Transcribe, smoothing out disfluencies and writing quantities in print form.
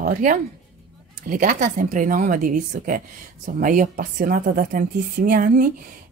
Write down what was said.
Legata sempre ai nomadi, visto che insomma io appassionata da tantissimi anni.